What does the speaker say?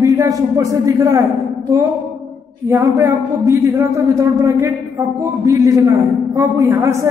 B dash ऊपर से दिख रहा है तो यहाँ पे आपको बी दिख रहा है तो विदाउट ब्रैकेट आपको बी लिखना है। अब यहाँ से।